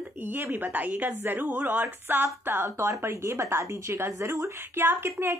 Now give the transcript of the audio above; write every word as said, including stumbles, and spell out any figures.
ये भी बताइएगा जरूर, और साफ तौर पर ये बता दीजिएगा जरूर कि आप कितने।